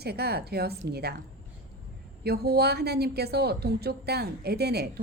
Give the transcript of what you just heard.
되었습니다. 여호와 하나님께서 동쪽 땅 에덴에.